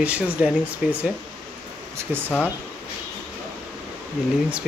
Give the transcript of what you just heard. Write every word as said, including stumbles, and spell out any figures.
Spacious dining space है, उसके साथ ये लिविंग स्पेस।